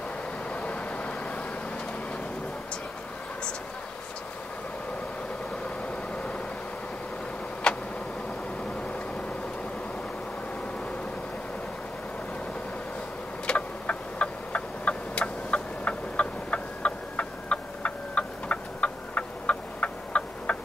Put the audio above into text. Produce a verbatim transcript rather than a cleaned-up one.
Take next left.